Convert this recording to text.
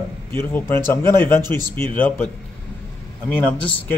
Beautiful prints. I'm gonna eventually speed it up, but I mean, I'm just getting